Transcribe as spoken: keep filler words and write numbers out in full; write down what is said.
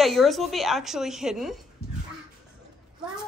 Yeah, yours will be actually hidden.